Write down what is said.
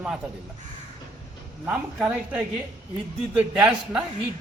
ಮಾತಾಡಿಲ್ಲ. ನಮ್ಗೆ ಕರೆಕ್ಟಾಗಿ ಇದ್ದಿದ್ದ ಡ್ಯಾನ್ಸ್ನ ಈ.